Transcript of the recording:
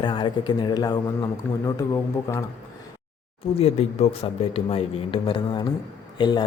ആരൊക്കെ നിഴലാകുമെന്ന് നമുക്ക് മുന്നോട്ട് പോകുമ്പോൾ കാണാം. പുതിയ ബിഗ് ബോക്സ് അപ്ഡേറ്റുമായി വീണ്ടും വരുന്നതാണ്. എല്ലാ.